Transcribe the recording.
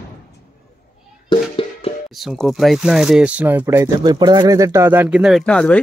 ఇంకో ప్రయత్నం అయితే చేస్తున్నాం ఇప్పుడైతే. ఇప్పటిదాకా అయితే దాని కింద పెట్టినా అది పోయి.